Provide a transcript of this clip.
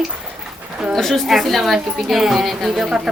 তো অসুস্থ ছিলাম আর কি, ভিডিও হ্যাঁ, ভিডিও করতে।